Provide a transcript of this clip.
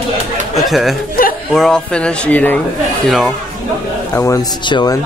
Okay, we're all finished eating, you know, everyone's chilling.